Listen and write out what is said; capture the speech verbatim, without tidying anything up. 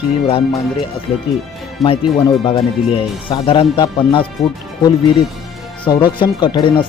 रानमांजरे असल्याची माहिती वन विभागाने दिली आहे. साधारणतः पन्नास फूट खोल विहिरीत संरक्षण कठडे.